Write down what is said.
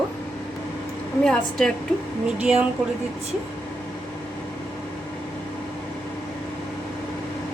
আমি আঁচটা একটু মিডিয়াম করে দিচ্ছি।